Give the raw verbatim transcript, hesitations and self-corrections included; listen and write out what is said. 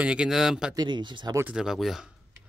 여기는 배터리 이십사 볼트 들어가고요.